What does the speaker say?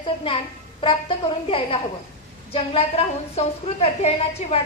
ज्ञान प्राप्त करून घ्यायला हवं. जंगलात राहून संस्कृत अध्ययनाची वाट.